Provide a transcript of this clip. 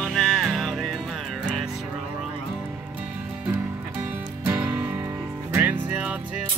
Out in my restaurant. Friends, they all tell.